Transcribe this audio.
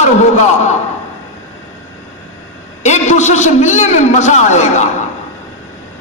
होगा, एक दूसरे से मिलने में मजा आएगा।